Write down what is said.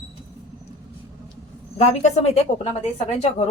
गावी कसं माहितीये, कोकणामध्ये सगळ्यांच्या घरो.